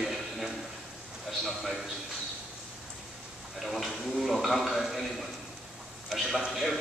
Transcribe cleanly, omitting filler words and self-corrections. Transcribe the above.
An emperor. That's not my business. I don't want to rule or conquer anyone. I should like to help.